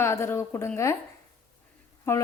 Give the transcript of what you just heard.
ஆதரவு கொடுங்க. அவ்வளோ.